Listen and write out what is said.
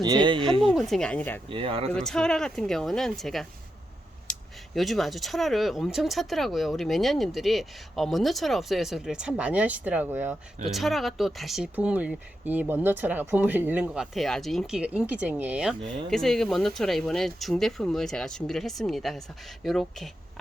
한번 군생이 아니라고. 예, 알아들었어요. 그리고 철화 같은 경우는 제가 요즘 아주 철화를 엄청 찾더라고요. 우리 매니아님들이 먼로철화 없어요 해서 참 많이 하시더라고요. 또 철화가 또 다시 붐을, 이 먼로철화가 붐을 일는 것 같아요. 아주 인기쟁이에요. 네. 그래서 이게 먼로철화 이번에 중대품을 제가 준비를 했습니다. 그래서 요렇게.